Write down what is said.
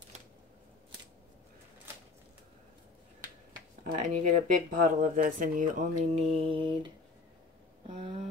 And you get a big bottle of this, and you only need